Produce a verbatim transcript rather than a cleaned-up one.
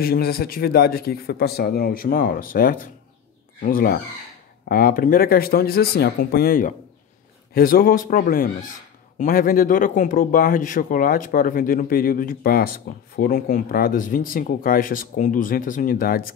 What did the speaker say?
Corrigimos essa atividade aqui que foi passada na última aula, certo? Vamos lá. A primeira questão diz assim, acompanha aí, ó. Resolva os problemas. Uma revendedora comprou barra de chocolate para vender no período de Páscoa. Foram compradas vinte e cinco caixas com duzentas unidades.